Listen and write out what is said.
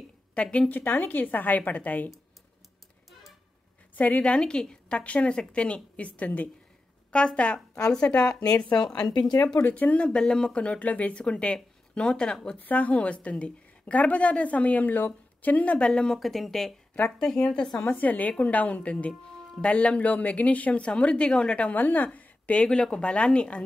తగ్గించటానికి సహాయపడతాయి. శరీరానికి తక్షణ శక్తిని ఇస్తుంది. కాస్త అలసట, నీరసం అనిపించినప్పుడు చిన్న బెల్లం ముక్క నోట్లో వేసుకుంటే నూతన ఉత్సాహం వస్తుంది. గర్భధారణ సమయంలో చిన్న బెల్లం ముక్క తింటే రక్తహీనత సమస్య లేకుండా ఉంటుంది. బెల్లంలో మెగ్నీషియం సమృద్ధిగా ఉండటం వలన పేగులకు బలాన్ని